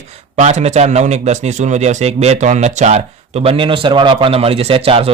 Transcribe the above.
5 ને 4 9 ને 1 10ની 0 વધી આવશે 1, 2, 3 ને 4. તો બંનેનો સરવાળો આપણને મળી જશે 400.